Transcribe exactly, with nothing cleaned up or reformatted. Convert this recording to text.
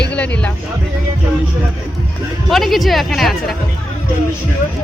এগুলো নিলাম। অনেক কিছু এখানে আছে দেখো।